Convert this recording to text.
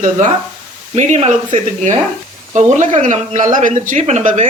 தான் மீடியம் அளவுக்கு சேர்த்துக்குங்க. இப்போ உருளைக்கிழங்கு நல்லா வெந்துருச்சு. இப்போ நம்ம